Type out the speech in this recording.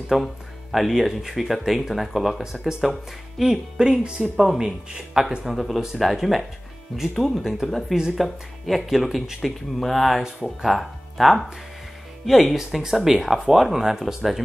Então, ali a gente fica atento, né? Coloca essa questão. E, principalmente, a questão da velocidade média. De tudo dentro da física é aquilo que a gente tem que mais focar, tá? E aí você tem que saber a fórmula, né? Velocidade